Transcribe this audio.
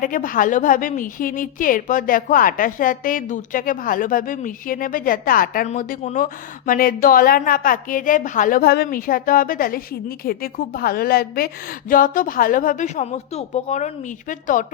এটাকে ভালোভাবে মিশিয়ে নিচ্ছি। এরপর দেখো আটার সাথে দুধটাকে ভালোভাবে মিশিয়ে নেবে, যাতে আটার মধ্যে কোনো মানে দলা না পাকিয়ে যায়। ভালোভাবে মিশাতে হবে, তাহলে সিন্নি খেতে খুব ভালো লাগবে। যত ভালোভাবে সমস্ত উপকরণ মিশবে তত।